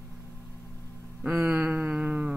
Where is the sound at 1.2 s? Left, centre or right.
Centre.